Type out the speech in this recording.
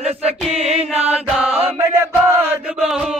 سکینہ دا، میݙے بعد ٻہوں